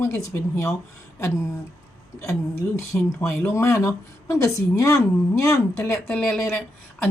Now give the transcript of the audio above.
มันก็สิเป็นเหียว อันหินห้อยลงมาเนาะ มันก็สิย่านย่านแต่ละแต่ละแต่ละ